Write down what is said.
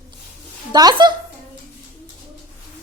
10।